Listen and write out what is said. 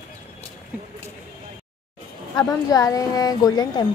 अब हम जा रहे हैं गोल्डन टेम्पल।